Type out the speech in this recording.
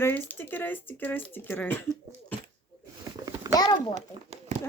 Стікери, стікери, стікери. Для роботи.